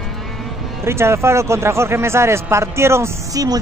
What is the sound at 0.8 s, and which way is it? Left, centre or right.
Speech, right.